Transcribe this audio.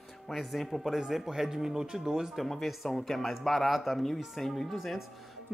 Um exemplo, por exemplo, o Redmi Note 12 tem uma versão que é mais barata, 1.100, 1.200.